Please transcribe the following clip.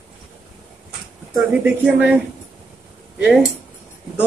तो अभी देखिए मैं ये दो।